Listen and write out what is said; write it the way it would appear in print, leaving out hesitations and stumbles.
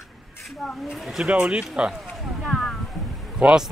Да. У тебя улитка? Да. Классно.